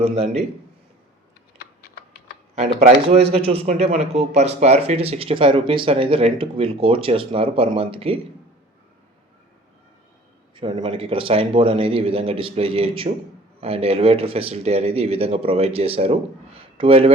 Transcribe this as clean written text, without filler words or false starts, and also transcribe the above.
ఉందండి. And price వైజ్గా చూసుకుంటే మనకు per square feet ₹65 అనేది రెంట్కి వీళ్ళు కోట్ చేస్తున్నారు పర్ మంత్కి. చూడండి, మనకి ఇక్కడ సైన్ బోర్డ్ అనేది ఈ విధంగా డిస్ప్లే చేయొచ్చు. And elevator facility అనేది ఈ విధంగా ప్రొవైడ్ చేశారు. టూ.